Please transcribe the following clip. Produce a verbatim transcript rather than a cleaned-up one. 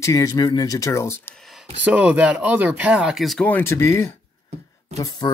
Teenage Mutant Ninja Turtles. So that other pack is going to be the first.